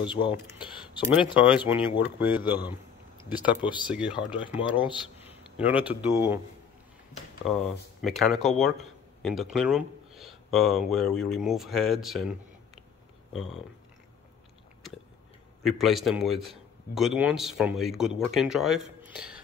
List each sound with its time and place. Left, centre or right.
0.0 s speech: centre
1.0 s a man's voice: centre
7.4 s speech: centre
15.6 s a man's voice: centre